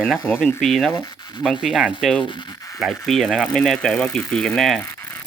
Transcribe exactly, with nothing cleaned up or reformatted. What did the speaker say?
นะผมว่าเป็นปีนะบางทีอ่านเจอหลายปีนะครับ ไม่แน่ใจว่ากี่ปีกันแน่